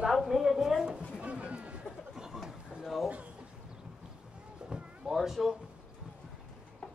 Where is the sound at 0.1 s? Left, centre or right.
Centre; by 1.8 s right.